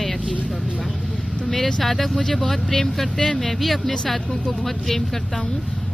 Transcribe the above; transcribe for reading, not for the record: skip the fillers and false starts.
यकीन करूँगा। तो मेरे साधक मुझे बहुत प्रेम करते हैं, मैं भी अपने साधकों को बहुत प्रेम करता हूँ।